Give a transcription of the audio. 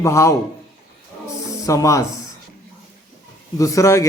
भाव समास. दुसरा.